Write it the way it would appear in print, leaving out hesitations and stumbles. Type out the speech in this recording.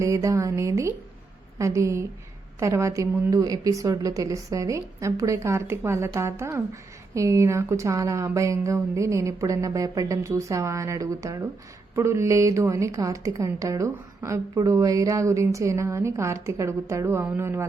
లేదా అనేది అది తర్వాతి ముందు ఎపిసోడ్లో తెలుస్తుంది. అప్పుడే కార్తిక్ వాళ్ళ తాత నాకు చాలా భయంగా ఉంది, నేను ఎప్పుడన్నా భయపడ్డం చూసావా అని అడుగుతాడు. ఇప్పుడు లేదు అని కార్తిక్ అంటాడు. ఇప్పుడు వైరా గురించేనా అని కార్తిక్ అడుగుతాడు. అవును అని వాళ్ళ.